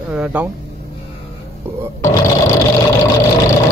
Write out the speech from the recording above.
Down.